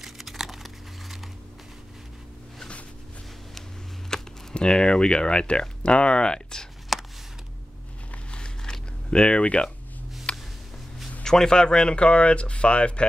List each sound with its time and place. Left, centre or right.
0.0 s crumpling: centre
4.1 s computer keyboard: left
4.6 s speech: left
6.9 s a sound: centre
8.3 s a sound: left
9.1 s speech: left
9.4 s speech: left
10.3 s music: left
11.2 s speech: left